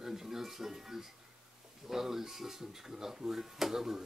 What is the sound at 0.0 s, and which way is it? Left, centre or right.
Speech, centre.